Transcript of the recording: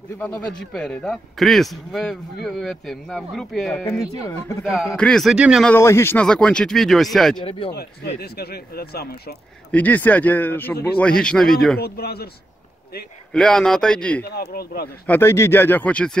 Dywanowe jeepery, да? Крис. W grupie. Да. Крис, иди, мне надо логично закончить видео, сядь. Стой, стой, ты скажи этот самый, что... Иди сядь, чтобы логично видео. Road Brothers. Лиана, отойди. Канал Road Brothers. Отойди, дядя хочет сесть.